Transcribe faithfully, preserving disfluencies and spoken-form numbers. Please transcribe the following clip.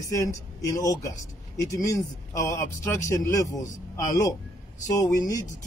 In August. It means our abstraction levels are low. So we need to.